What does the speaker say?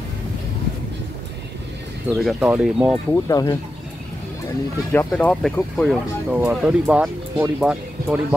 So they got all the more food down here. And you just drop it off, they cook for you. So 30 baht, 40 baht, 20 baht.